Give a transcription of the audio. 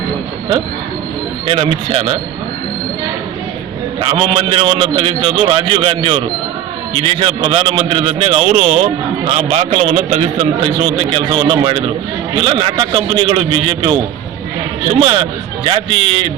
ಏನು ಅಮಿತ್ ಶಾನ? ರಾಮ ಮಂದಿರವನ್ನು ತೆಗೆಸೋದು ರಾಜೀವ್ ಗಾಂಧಿಯವರು, ಈ ದೇಶದ ಪ್ರಧಾನಮಂತ್ರಿ ಇದ್ದಾಗ ಅವರು ಆ ಬಾಕಲವನ್ನು ತೆಗೆಸುವಂಥ ಕೆಲಸವನ್ನು ಮಾಡಿದರು. ಇವೆಲ್ಲ ನಾಟಕ ಕಂಪನಿಗಳು ಬಿಜೆಪಿ ಅವು. ಸುಮ್ಮ ಜಾತಿ.